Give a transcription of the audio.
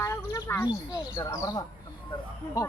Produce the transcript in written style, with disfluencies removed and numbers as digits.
দাঁড়া, আমার মা।